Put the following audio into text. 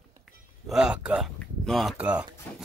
No es acá, no acá.